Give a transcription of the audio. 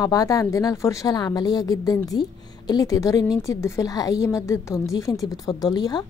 مع بعض عندنا الفرشة العملية جدا دي اللي تقدري ان انت تضيفي لها اي مادة تنظيف انت بتفضليها.